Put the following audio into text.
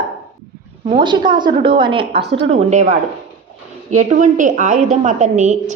మూషికాసురుడు అనే అసురుడు ఉండేవాడు. ఎటువంటి ఆయుధం అతన్ని